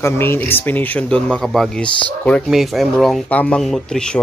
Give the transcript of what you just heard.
Main explanation doon, mga kabagis, correct me if I'm wrong, tamang nutrisyon.